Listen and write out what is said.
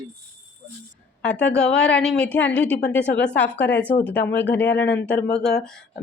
आता गवार आणि मेथी आणली होती, पण ते सगळं साफ करायचं होतं, त्यामुळे घरी आल्यानंतर मग.